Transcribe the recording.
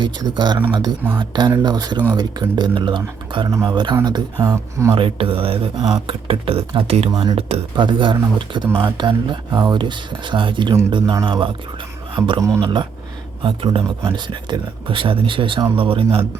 കാരണം അത് മാറ്റാനുള്ള അവസരം അവർക്കുണ്ട് എന്നുള്ളതാണ്. കാരണം അവരാണത് ആ മറയിട്ടത്, അതായത് ആ കെട്ടിട്ടത്, ആ തീരുമാനം എടുത്തത്. അപ്പം അത് കാരണം അവർക്കത് മാറ്റാനുള്ള ആ ഒരു സാഹചര്യം ഉണ്ടെന്നാണ് ആ വാക്കിലൂടെ, അബ്രമു എന്നുള്ള വാക്കിലൂടെ നമുക്ക് മനസ്സിലാക്കി തരുന്നത്. പക്ഷെ അതിനുശേഷം അള്ളാഹ് പറയുന്ന